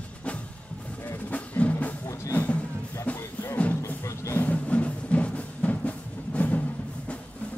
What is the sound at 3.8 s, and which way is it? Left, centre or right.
Music, left.